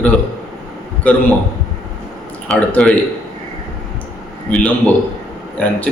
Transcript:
ग्रह कर्म, अडथळे, विलंब यांचे.